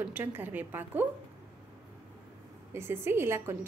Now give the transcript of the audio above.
కొంచెం కరివేపాకు వేసేసి ఇలా కొంచెం.